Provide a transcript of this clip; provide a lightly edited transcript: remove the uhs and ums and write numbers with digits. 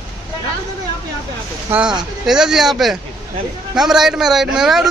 हाँ तेजा जी यहाँ पे। मैम राइट में, राइट में मैम।